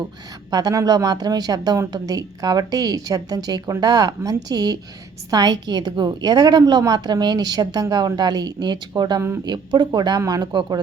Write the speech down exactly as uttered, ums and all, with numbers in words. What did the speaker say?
పతనంలో మాత్రమే శబ్దం ఉంటుంది. కాబట్టి శబ్దం చేయకుండా మంచి స్థాయికి ఎదుగు. ఎదగడంలో మాత్రమే నిశ్శబ్దంగా ఉండాలి. నేర్చుకోవడం ఎప్పుడు కూడా మానుకోకూడదు.